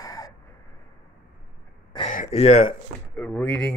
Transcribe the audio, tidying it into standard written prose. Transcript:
Yeah, reading.